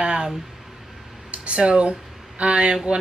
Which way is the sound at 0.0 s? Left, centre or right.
Right.